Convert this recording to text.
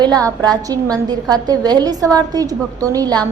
આ પ્રાચીન મંદિર ખાતે વહેલી સવારથી જ ભક્તોની લાંબી